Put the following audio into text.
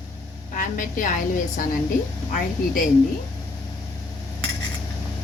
Pan పెట్టి oil వేసానండి. Oil heat అయింది.